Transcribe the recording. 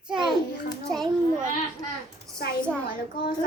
ใส่หมวก ใส่หมวกแล้วก็